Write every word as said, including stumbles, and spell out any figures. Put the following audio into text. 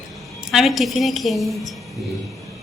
আমি টিফিনে খেয়ে নিয়েছি। হুম।